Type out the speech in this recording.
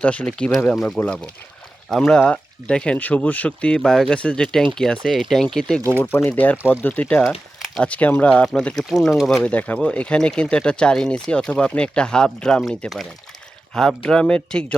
আসলে কিভাবে আমরা গোলাবো। আমরা দেখেন সবুজ শক্তি বায়োগ্যাসের যে ট্যাঙ্কি আছে, এই ট্যাঙ্কিতে গোবর পানি দেওয়ার পদ্ধতিটা আজকে আমরা আপনাদেরকে পূর্ণাঙ্গভাবে দেখাবো। এখানে কিন্তু একটা চারি নিছি, অথবা আপনি একটা হাফ ড্রাম নিতে পারেন। হাফ ড্রামের ঠিক